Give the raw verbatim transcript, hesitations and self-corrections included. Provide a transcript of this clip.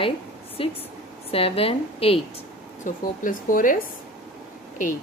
Six, seven, eight. So four plus four is eight.